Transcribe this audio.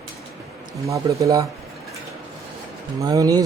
એમાં આપણે પહેલાં માયોનીઝ.